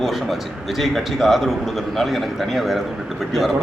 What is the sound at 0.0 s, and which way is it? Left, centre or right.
A man's voice, centre.